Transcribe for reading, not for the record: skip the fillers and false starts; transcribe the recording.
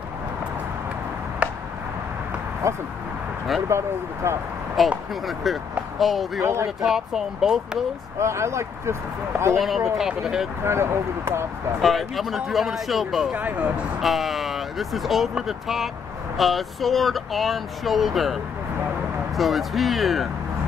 Awesome. All right. What about over the top? Oh, you want to? Oh, the over the tops on both of those? I like just the one on the top of the head, kind of over the top stuff. All right, I'm gonna show both. This is over the top, sword, arm, shoulder. So it's here.